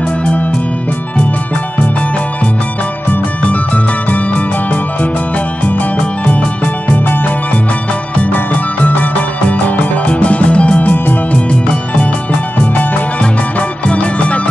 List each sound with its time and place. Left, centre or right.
0.2 s music: left
3.4 s music: left
7.1 s music: left
10.8 s music: left
12.5 s music: left
13.2 s music: left